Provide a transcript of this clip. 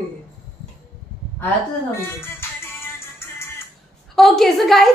आया तो। Okay, so guys.